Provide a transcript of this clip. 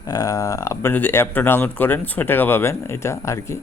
আপনি যদি অ্যাপটা ডাউনলোড করেন 6 টাকা পাবেন, এটা আর কি।